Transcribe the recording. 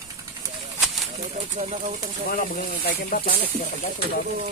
Shout out sa nakautang sa Mana bagang kay Kemba, paano?